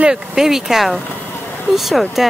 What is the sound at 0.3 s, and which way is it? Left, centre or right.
A woman's voice, centre.